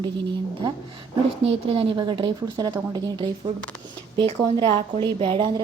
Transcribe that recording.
ಅಂತ. ನೋಡಿ ಸ್ನೇಹಿತರೆ, ನಾನು ಇವಾಗ ಡ್ರೈ ಫ್ರೂಟ್ಸ್ ಎಲ್ಲ ತೊಗೊಂಡಿದ್ದೀನಿ. ಡ್ರೈ ಫ್ರೂಟ್ ಬೇಕು ಅಂದರೆ ಹಾಕ್ಕೊಳ್ಳಿ, ಬೇಡ ಅಂದರೆ.